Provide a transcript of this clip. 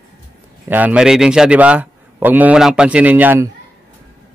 Yan, may reading siya, di ba? Huwag mo munang pansinin yan.